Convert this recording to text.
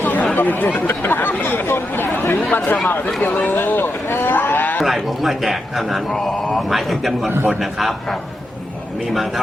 ถึงมันสมัครถึงจะรู้ เท่าไหร่ผมก็แจกเท่านั้น หมายถึงจำนวนคนนะครับ มีมาเท่า